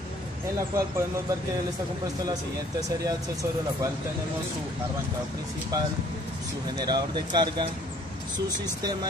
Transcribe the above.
En la cual podemos ver que él está compuesto de la siguiente serie de accesorios, la cual tenemos su arrancador principal, su generador de carga, su sistema.